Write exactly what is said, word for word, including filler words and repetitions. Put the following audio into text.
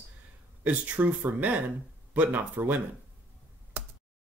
Is true for men, but not for women.